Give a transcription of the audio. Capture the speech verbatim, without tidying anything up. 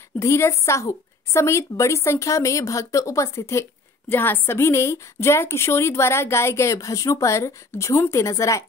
धीरज साहू समेत बड़ी संख्या में भक्त उपस्थित थे, जहां सभी ने जया किशोरी द्वारा गाए गए भजनों पर झूमते नजर आए।